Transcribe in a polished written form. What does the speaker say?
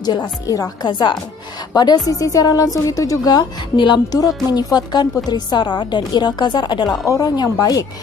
Jelas Ira Kazar. Pada sisi siaran langsung itu juga, Nilam turut menyifatkan Puteri Sarah dan Ira Kazar adalah orang yang baik.